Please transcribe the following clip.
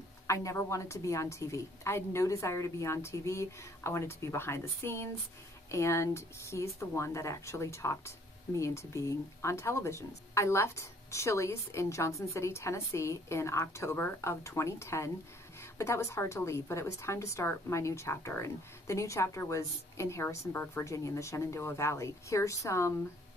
I never wanted to be on TV. I had no desire to be on TV. I wanted to be behind the scenes, and he's the one that actually talked me into being on television. I left Chili's in Johnson City, Tennessee in October of 2010, but that was hard to leave, but it was time to start my new chapter, and the new chapter was in Harrisonburg, Virginia, in the Shenandoah Valley. Here's some